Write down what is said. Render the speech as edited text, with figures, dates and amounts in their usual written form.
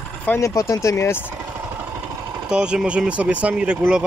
Fajnym patentem jest to, że możemy sobie sami regulować.